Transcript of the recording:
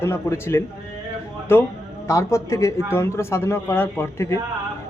করেছিলেন। তো তারপর থেকে এই তন্ত্র সাধনা করার পর থেকে।